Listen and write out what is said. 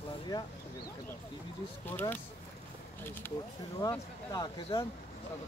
ლარია, ხედავთ იმიდის გორას, აი ეს ბორცვი როა და აქედან.